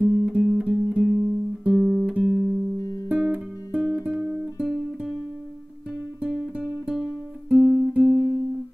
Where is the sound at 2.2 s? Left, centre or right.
Centre.